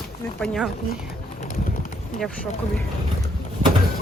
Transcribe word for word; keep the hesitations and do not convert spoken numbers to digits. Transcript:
Непонятний. Я в шокові.